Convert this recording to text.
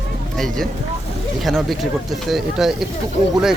এই যে এখানেও বিক্রি করতেছে। এটা একটু ওগুলো।